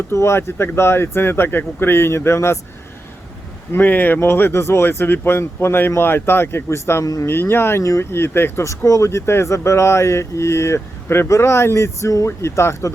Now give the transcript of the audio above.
Готувати і так далі. Це не так, як в Україні, де в нас ми могли дозволити собі понаймати так, якусь там і няню, і те, хто в школу дітей забирає, і прибиральницю, і та, хто.